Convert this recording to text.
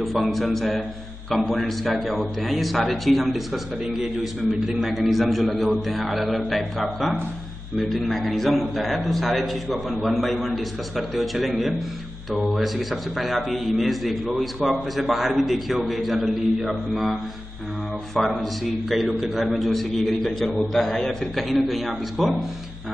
Functions है, components क्या क्या होते हैं, ये सारे चीज़ हम डिस्कस करेंगे। जो इसमें मीटरिंग मैकेनिज्म जो लगे होते हैं, अलग अलग टाइप का आपका मीटरिंग मैकेनिज्म होता है, तो सारे चीज़ को अपन one by one discuss करते हुए चलेंगे। तो जैसे कि सबसे पहले आप ये इमेज देख लो, इसको आप ऐसे बाहर भी देखे होगे जनरली अपना फार्म, जैसे कई लोग के घर में जो जैसे कि एग्रीकल्चर होता है या फिर कहीं ना कहीं आप इसको।